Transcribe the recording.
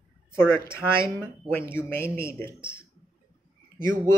for a time when you may need it. You will.